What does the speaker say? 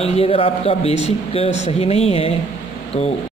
लीजिए अगर आपका बेसिक सही नहीं है तो।